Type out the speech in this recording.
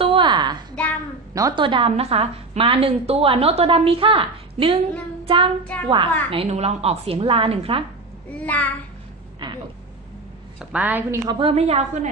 ตัว ดำ โน้ตตัวดำนะคะ มาหนึ่งตัวโน้ตตัวดำมีค่าหนึ่งจังหวะไหนหนูลองออกเสียงลาหนึ่งครั้ง ลา อ่ะโอเคต่อไปคุณหญิงขอเพิ่มให้ยาวขึ้นหน่อย。